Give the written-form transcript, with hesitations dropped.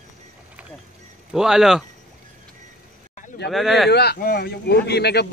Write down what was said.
Buat lo. Boleh, boleh. Rugi mega.